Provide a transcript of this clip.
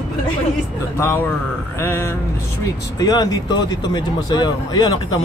The tower and the streets. Ayan, dito medyo masaya. Ayan, nakita mo.